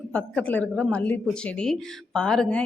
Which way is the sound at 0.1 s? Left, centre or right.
Centre.